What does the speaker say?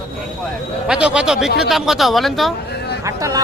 কত কত বিক্রির দাম কত বলেন তো?